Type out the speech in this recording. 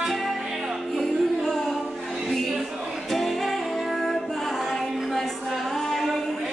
You will be there by my side.